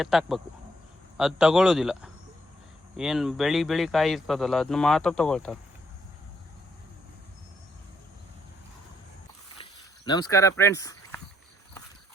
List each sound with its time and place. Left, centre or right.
0.0 s speech: centre
10.1 s speech: centre